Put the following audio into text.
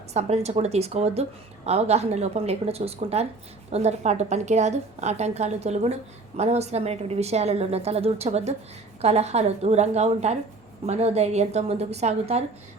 సంప్రదించకుండా తీసుకోవద్దు. అవగాహన లోపం లేకుండా చూసుకుంటారు. తొందరపాటు పనికిరాదు. ఆటంకాలు తొలగును. అనవసరమైనటువంటి విషయాలలో తలదూర్చవద్దు. కలహాలు దూరంగా ఉంటారు. మనోధైర్యంతో ముందుకు సాగుతారు.